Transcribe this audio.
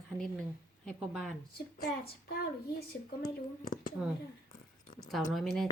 คะนิดนึงให้พ่อบ้าน 18 19หรือ20ก็ไม่รู้นะจำไม่ได้ สาวน้อยไม่แน่